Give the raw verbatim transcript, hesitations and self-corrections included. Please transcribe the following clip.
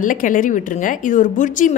நல்லா கிளறி விட்டுருங்க. இது ஒரு புர்ஜி.